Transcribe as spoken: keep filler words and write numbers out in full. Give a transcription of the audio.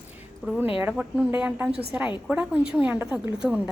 ఇప్పుడు నీడ పట్టునుండే అంటాం చూసారా, అవి కూడా కొంచెం ఎండ తగులుతూ ఉండాలి.